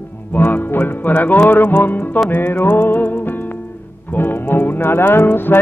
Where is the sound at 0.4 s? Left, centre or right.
Left.